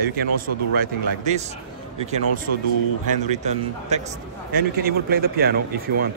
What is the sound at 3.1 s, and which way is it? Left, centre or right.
A man's voice, centre.